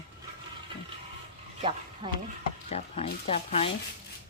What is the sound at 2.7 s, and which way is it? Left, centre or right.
Speech, left.